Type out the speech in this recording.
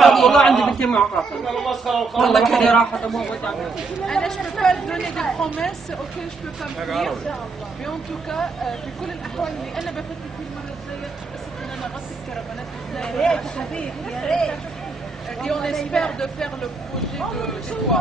والله عندي بنتين معاقات، والله واحدة راحت أبوها ودع. أنا je peux pas donner des promesses auxquelles je peux pas me tenir, mais en tout cas في كل الأحوال اللي أنا بفكر فيه المرة الجاية قصة ان أنا أغطي الكرفانات. يا ريت حبيبي، يا ريت. Et on espère de faire le projet de toit.